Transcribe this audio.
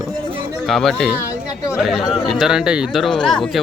కాబట్టి మరి ఇద్దరంటే ఇద్దరు ఒకే.